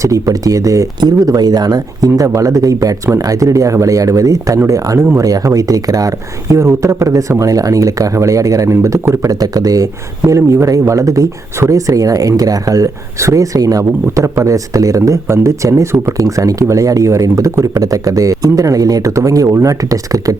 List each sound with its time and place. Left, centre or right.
0.0 s speech: right
0.9 s speech: right